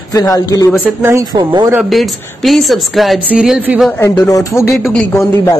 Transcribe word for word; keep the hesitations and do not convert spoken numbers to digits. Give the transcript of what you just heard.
फिलहाल के लिए बस इतना ही। For more updates please subscribe Serial Fever and do not forget to click on the bell.